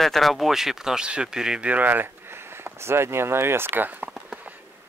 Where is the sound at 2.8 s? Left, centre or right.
Right.